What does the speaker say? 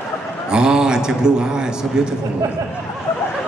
Oh, and your blue eyes, so beautiful.